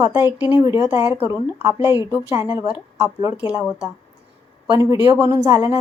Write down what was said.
स्वतः एकटीने व्हिडिओ तयार करून आपल्या यूट्यूब चॅनलवर अपलोड केला होता. पण व्हिडिओ बनवून झाल्यानंतर.